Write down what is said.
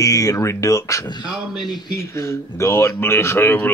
Reduction. How many people? God bless every.